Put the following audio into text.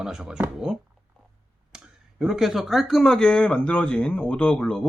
안 하셔가지고 이렇게 해서 깔끔하게 만들어진 오더 글러브.